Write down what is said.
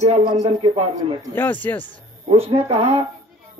दिया लंदन के पार्लियामेंट में। Yes. उसने कहा।